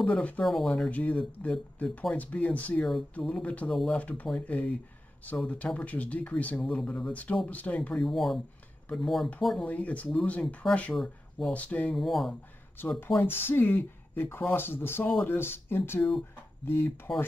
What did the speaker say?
Bit of thermal energy that points B and C are a little bit to the left of point A, so the temperature is decreasing a little bit of it, still staying pretty warm, but more importantly, it's losing pressure while staying warm. So at point C, it crosses the solidus into the